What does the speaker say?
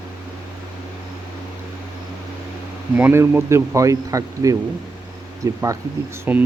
মনের মধ্যে ভয় থাকলেও যে প্রাকৃতিক।